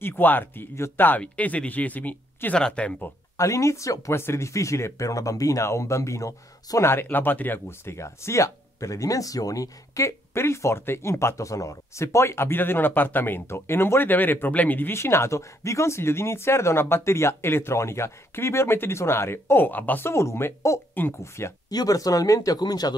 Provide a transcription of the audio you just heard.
i quarti, gli ottavi e i sedicesimi, ci sarà tempo. All'inizio può essere difficile per una bambina o un bambino suonare la batteria acustica, sia per le dimensioni che per il forte impatto sonoro. Se poi abitate in un appartamento e non volete avere problemi di vicinato, vi consiglio di iniziare da una batteria elettronica che vi permette di suonare o a basso volume o in cuffia. Io personalmente ho cominciato